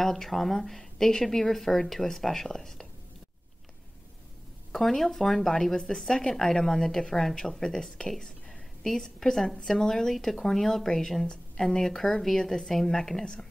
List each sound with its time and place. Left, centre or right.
0.0 s a woman's voice: centre
4.7 s a woman's voice: centre
10.1 s a woman's voice: centre
13.2 s speech: left